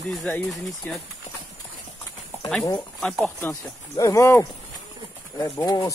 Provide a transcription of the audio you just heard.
Diz aí os iniciantes. A importância. Meu irmão, é bom.